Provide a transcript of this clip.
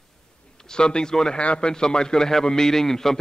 Something's going to happen. Somebody's going to have a meeting, and something.